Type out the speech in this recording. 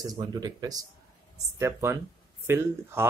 Is going to take place. Step 1, fill half.